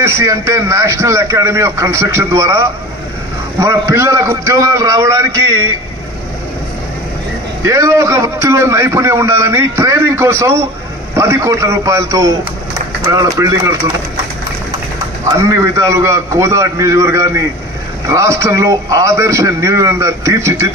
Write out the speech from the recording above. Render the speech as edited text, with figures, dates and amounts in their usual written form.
అంటే national academy of construction ద్వారా మన పిల్లలకు ఉద్యోగాలు రావడానికి ఏదో ఒక వృత్తిలో నైపుణ్యం ఉండాలని ట్రైనింగ్ కోసం 10 కోట్ల రూపాయలతో మన బిల్డింగ్ కడుతున్నాం. అన్ని విధాలుగా కోదాడ నియోజకవర్గాన్ని రాష్ట్రంలో ఆదర్శ నియోజకవర్గంగా తీర్చిదిద్దు.